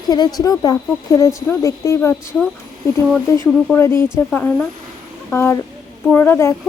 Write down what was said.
খেলেছিল, ব্যাপক খেলেছিল, দেখতেই পাচ্ছ ইতিমধ্যে শুরু করে দিয়েছে ফারহানা। আর পুরোটা দেখো।